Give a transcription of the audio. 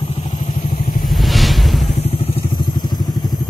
(no speech)